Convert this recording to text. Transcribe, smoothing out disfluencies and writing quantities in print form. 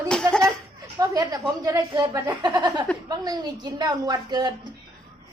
นี่ก็จะพ่อเพชรแต่ผมจะได้เกิดบัดนี้ บางนึงนี่กินแล้วหนวดเกิด